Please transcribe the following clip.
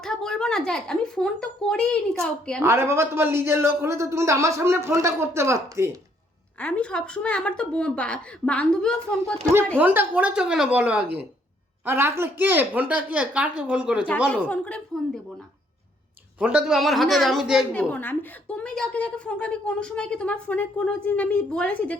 কথা বলবো না, যা আমি ফোন তো করিনি কাউকে আমি। আরে বাবা, তোমার নিজের লোক হলে তো তুমি তো আমার সামনে ফোনটা করতে পারতে। আর আমি সবসময় আমার তো বান্ধবীও ফোন করতে পারে। তুমি ফোনটা করেছো কেন বলো আগে? আর রাখলে কে ফোনটা, কে কাকে ফোন করেছো বলো? যাকে ফোন করে ফোন দেবো না। ফোনটা তুমি আমার হাতে দাও, আমি দেখব। ফোন দেবো না আমি। তুমি যাকে যাকে ফোন করে, আমি কোনো সময় কি তোমার ফোনে কোনো দিন আমি বলেছি যে?